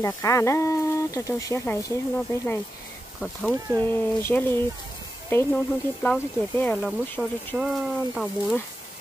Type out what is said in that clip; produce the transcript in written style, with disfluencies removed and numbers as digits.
Đã cá nó cho xe lại xe nó bé lại có thống chế xe li bé nó không thì lâu thì chế bé là mất số cho tàu mù nữa.